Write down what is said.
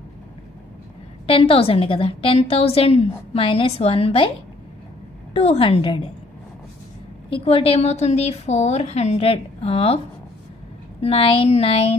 10,000 కదా, 10,000 minus 1 by 200 equal to ఏమవుతుంది? 400 of 9 9.